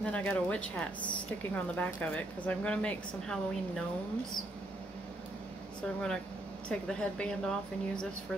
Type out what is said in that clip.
And then I got a witch hat sticking on the back of it because I'm going to make some Halloween gnomes. So I'm going to take the headband off and use this for